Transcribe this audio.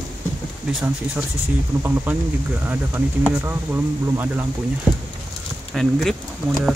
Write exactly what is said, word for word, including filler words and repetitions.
Di sun visor sisi penumpang depan juga ada vanity mirror, belum belum ada lampunya. Hand grip mode.